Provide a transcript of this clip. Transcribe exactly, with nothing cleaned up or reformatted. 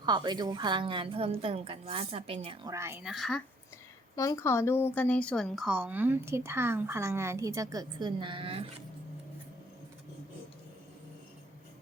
ขอไปดูพลังงานเพิ่มเติมกันว่าจะเป็นอย่างไรนะคะ มนขอดูกันในส่วนของทิศทางพลังงานที่จะเกิดขึ้นนะ